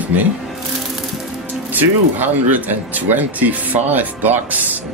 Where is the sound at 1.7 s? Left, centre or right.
Right.